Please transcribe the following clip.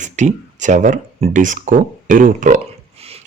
T, Chavar, Disco, Rupro.